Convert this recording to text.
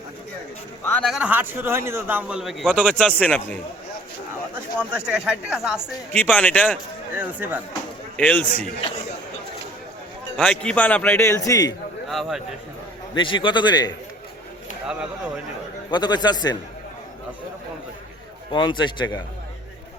পান এখন হাট শুরু হয়নি তো দাম বলবে কি? কত করে চাচ্ছেন আপনি? আমার তো 50 টাকা 60 টাকা আছে। কি পান এটা? এলসি পান। এলসি। ভাই কি পান আপনার এটা? এলসি? হ্যাঁ ভাই, দেশি। দেশি কত করে? দাম এখনো হয়নি ভাই। কত করে চাচ্ছেন? 50 টাকা।